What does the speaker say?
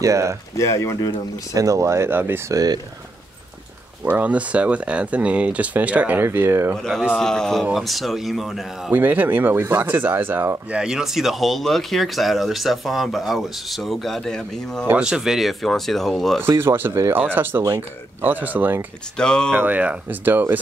Yeah. Yeah, you want to do it on this set? In the light, that'd be sweet. We're on the set with Anthony. Just finished our interview. What That'd be super cool. I'm so emo now. We made him emo. We blacked his eyes out. Yeah, you don't see the whole look here because I had other stuff on, but I was so goddamn emo. Watch the video if you want to see the whole look. Please watch the video. I'll attach the link. Should. I'll attach the link. It's dope. Hell yeah. It's dope. It's